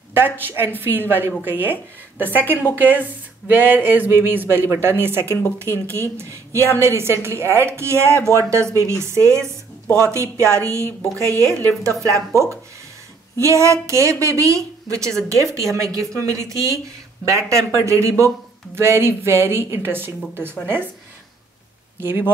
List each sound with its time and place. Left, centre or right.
0.1 s a woman's voice: right
10.4 s a woman's voice: right
13.4 s a woman's voice: right
22.0 s speech: right